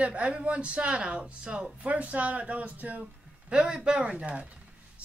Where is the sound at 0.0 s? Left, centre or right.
Right.